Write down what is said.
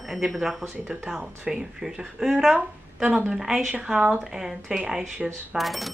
En dit bedrag was in totaal €42. Dan hadden we een ijsje gehaald en twee ijsjes waren in